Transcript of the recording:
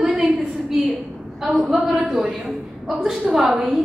Винайти собі лабораторію, облаштували її.